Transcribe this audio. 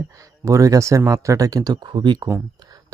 বড়ই গাছের মাত্রাটা কিন্তু খুবই কম।